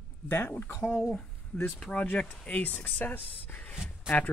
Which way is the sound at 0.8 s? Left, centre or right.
Centre.